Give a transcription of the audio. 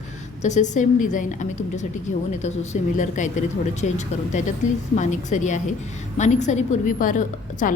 तसेच same design आम्ही तुमच्यासाठी घेऊन येत असो, सिमिलर काहीतरी थोडं चेंज करून. त्याच्यातलीच माणिकसरी आहे. माणिकसरी पूर्वीपार चालत.